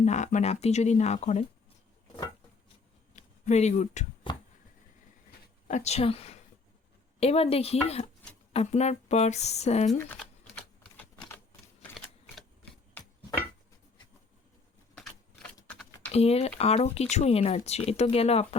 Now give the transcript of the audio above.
না, মানে আপনি যদি না করেন, ভেরি গুড। আচ্ছা, এবার দেখি আপনার পার্সন এর আরও কিছু এনার্জি। এ তো গেল আপনার।